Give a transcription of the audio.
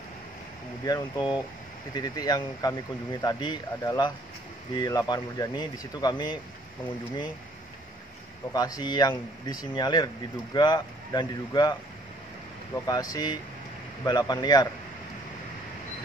Kemudian untuk titik-titik yang kami kunjungi tadi adalah di Lapangan Murjani. Di situ kami mengunjungi lokasi yang disinyalir diduga lokasi balapan liar.